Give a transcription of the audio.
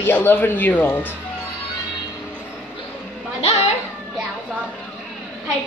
The 11-year-old. I know. Bowser. Hey.